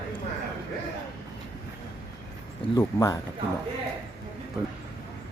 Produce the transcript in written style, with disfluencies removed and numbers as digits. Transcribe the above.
เป็นรูปม้าครับพี่น้อง